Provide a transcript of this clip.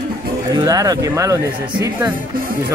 Ayudar al que más lo necesita. Y